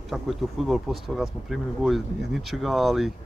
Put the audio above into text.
Tako je to fudbal, posle toga smo primili gol iz ničega, ali.